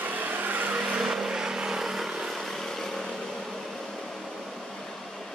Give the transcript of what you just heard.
(no speech)